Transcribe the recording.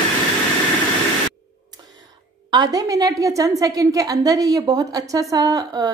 आधे मिनट या चंद सेकंड के अंदर ही ये बहुत अच्छा सा